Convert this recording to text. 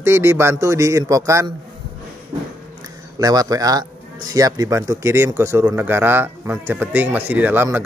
Nanti dibantu diinfokan lewat WA, siap dibantu kirim ke seluruh negara, yang penting masih di dalam negara.